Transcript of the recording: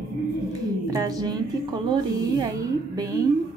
Pra gente colorir aí bem.